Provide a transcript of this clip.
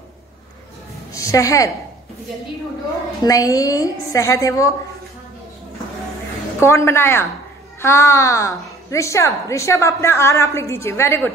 शहर। जल्दी ढूंढो। नहीं, शहद है वो। कौन बनाया? हाँ, ऋषभ। ऋषभ अपना आर आप लिख दीजिए। Very good.